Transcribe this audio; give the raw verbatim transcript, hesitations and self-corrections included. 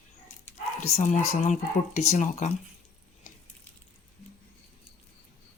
ഒരു സമൂസ നമുക്ക് പൊട്ടിച്ച് നോക്കാം.